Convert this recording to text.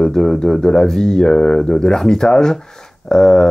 la vie, de l'ermitage.